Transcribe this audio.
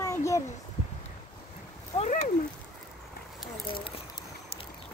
Geliriz. Olur mu? Olur.